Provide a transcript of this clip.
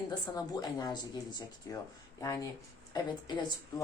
Sana bu enerji gelecek diyor. Yani evet, el açıp dua